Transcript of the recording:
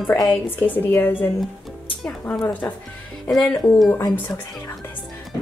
For eggs, quesadillas, and yeah, a lot of other stuff. And then, ooh, I'm so excited about this.